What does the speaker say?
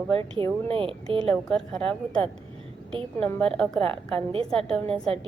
ठेवू नये, ते लवकर खराब होतात. टीप नंबर 11, कांदे साठवण्यासाठी.